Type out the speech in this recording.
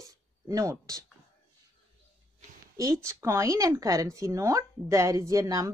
Note. Each coin and currency note, there is a number.